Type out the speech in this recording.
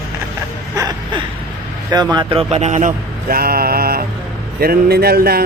Ito mga tropa ng ano, sa terminal ng